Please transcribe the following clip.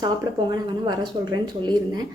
சாப்பிட போங்க, நான் வேணால் வர சொல்கிறேன்னு சொல்லியிருந்தேன்.